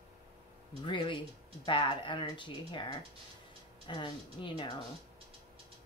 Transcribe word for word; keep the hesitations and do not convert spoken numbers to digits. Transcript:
Really bad energy here. And, you know,